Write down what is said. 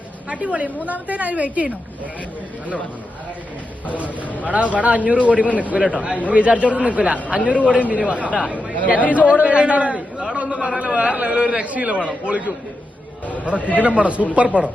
അടിപൊളി. മൂന്നാമത്തേനായി വെയിറ്റ് ചെയ്യണോ? പടം 500 കോടി നിൽക്കൂല കേട്ടോ. വിചാരിച്ചോടത്ത് നിൽക്കൂല. 500 കോടി മിനിമം കേട്ടാ. എത്ര ഇത് ഓടും കണ്ടാ മതി. പടം ഒന്നും പറയാനില്ല, വേറെ ലെവൽ, ഒരു രക്ഷയില്ല പടം, പൊളിക്കും. പടം കിടിലം പടം, സൂപ്പർ പടം.